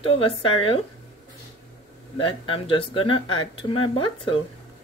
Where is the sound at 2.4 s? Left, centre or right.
Left.